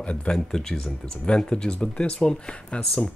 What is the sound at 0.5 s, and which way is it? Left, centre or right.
Speech, centre.